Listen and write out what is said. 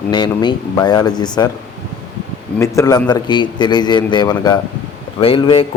నేను మీ biology sir. మిత్రులందరికీ తెలియజేయనిదేమనగా, railway.